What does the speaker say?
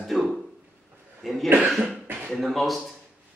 Do in Yiddish, in the most